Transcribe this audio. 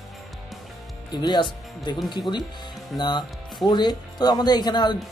এবারে দেখুন কি করি না 4a। তো আমাদের এখানে আর